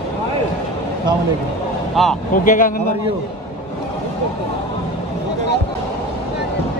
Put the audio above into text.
हाँ, ओके।